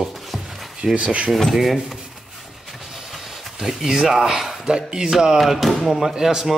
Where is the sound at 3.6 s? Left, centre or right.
Centre.